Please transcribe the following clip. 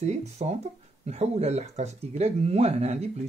C centre نحولها لحقاش y moins، هنا عندي plus.